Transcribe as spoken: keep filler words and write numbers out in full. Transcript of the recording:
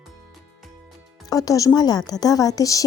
Отож, малята, давайте ще.